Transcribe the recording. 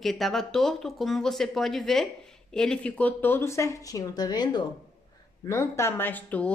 Porque tava torto, como você pode ver, ele ficou todo certinho, tá vendo? Não tá mais torto.